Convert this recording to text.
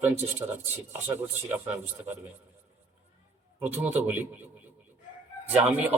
চেষ্টা রাখছি, আশা করছি আপনারা বুঝতে পারবেন। প্রথমত বলি যে আমি।